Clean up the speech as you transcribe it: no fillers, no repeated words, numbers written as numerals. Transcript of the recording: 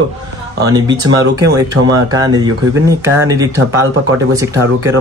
अनि बिचमा रोक्यौँ एक ठाउँमा, कहाँनिर यो खोइ पनि कहाँनिर एक ठाउँ पाल्पा कटेपछि एक ठाउँ रोकेर।